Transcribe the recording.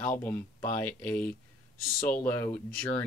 Album by a solo journey.